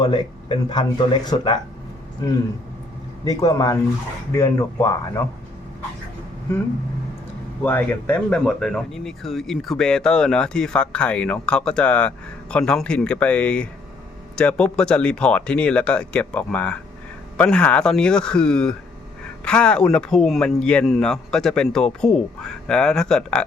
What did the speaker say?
เล็กเป็นพันธุ์ตัวเล็กสุดละ นี่ก็ประมาณเดือนกว่าๆเนาะ ว่ายกันเต็มไปหมดเลยเนาะนี่คือ incubator เนาะที่ฟักไข่เนาะเขาก็จะคนท้องถิ่นก็ไป เจอปุ๊บก็จะ report ที่นี่แล้วก็เก็บออกมา ปัญหาตอนนี้ก็คือ ถ้าอุณหภูมิมันเย็นเนาะก็จะเป็นตัวผู้ แล้วถ้าเกิด